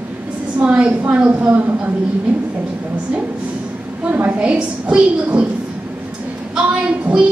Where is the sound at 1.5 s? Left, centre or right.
Right.